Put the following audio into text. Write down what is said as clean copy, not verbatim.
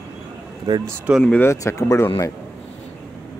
Red stone మీద చెక్కబడి ఉన్నాయి.